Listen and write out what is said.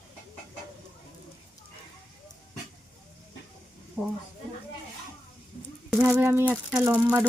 এভাবে আমি একটা লম্বা।